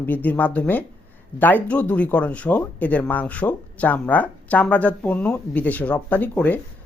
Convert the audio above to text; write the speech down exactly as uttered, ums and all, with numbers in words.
বৃদ্ধির মাধ্যমে দারিদ্র্য দূরীকরণ সহ এদের মাংস, চামড়া, চামড়াজাত পণ্য বিদেশে রপ্তানি করে।